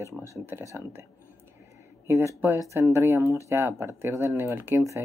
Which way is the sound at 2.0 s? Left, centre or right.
Right.